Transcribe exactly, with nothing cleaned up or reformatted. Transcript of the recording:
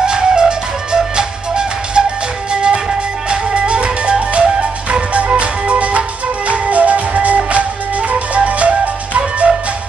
(no speech)